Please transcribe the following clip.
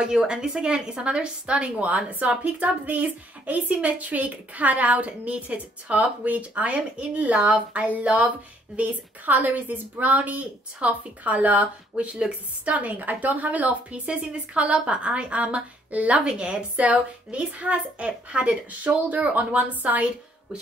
You, and this again is another stunning one. So I picked up this asymmetric cutout knitted top, which I am in love. I love this color. Is this brownie toffee color, which looks stunning. I don't have a lot of pieces in this color, but I am loving it. So this has a padded shoulder on one side, which